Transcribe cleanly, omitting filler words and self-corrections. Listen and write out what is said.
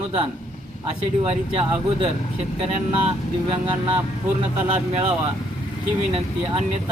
अनुदान आषाढी वारीच्या अगोदर शेतकऱ्यांना, दिव्यांगांना पूर्णतः लाभ मिळावा ही विनंती, अन्यथा.